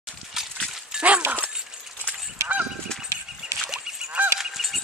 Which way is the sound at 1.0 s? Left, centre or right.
Right.